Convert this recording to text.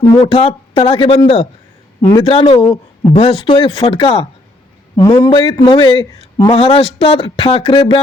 मोठा तडाखेबंद. मित्रांनो, बसतोय फटका. मुंबईत नव्हे, महाराष्ट्रात ठाकरे.